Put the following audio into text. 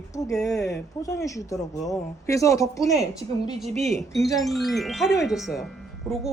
예쁘게 포장해 주시더라고요. 그래서 덕분에 지금 우리 집이 굉장히 화려해졌어요. 그리고.